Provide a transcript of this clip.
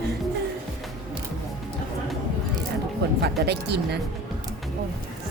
นี่นะทุกคนฝัดจะได้กินนะ โอ้ย